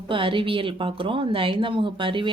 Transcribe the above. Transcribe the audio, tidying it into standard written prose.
அறிவியல் பார்க்குறோம். அந்த ஐந்தாம் வகுப்பு அறிவியல்.